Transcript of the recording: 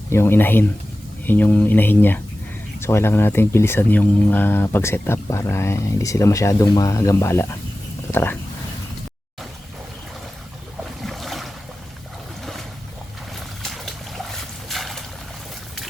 Yung inahin. Yun yung inahin niya. So kailangan natin bilisan yung pag-set up para hindi sila masyadong magambala. So tara.